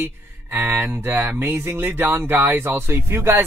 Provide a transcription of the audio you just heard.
And amazingly done, guys. Also, if you guys